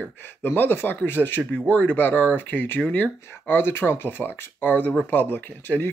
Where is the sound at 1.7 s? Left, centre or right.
Left.